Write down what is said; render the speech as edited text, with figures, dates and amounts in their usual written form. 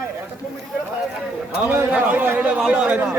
এটা ভালো।